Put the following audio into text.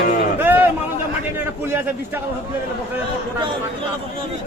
এই মানুষ মাটি একটা পুলি আছে, 20 টাকা ওষুধ দিয়ে গেলে।